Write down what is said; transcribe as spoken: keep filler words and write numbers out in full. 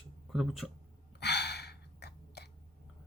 코다 붙여.